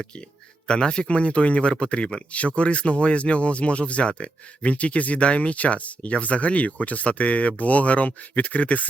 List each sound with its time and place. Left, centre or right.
0.7 s speech: left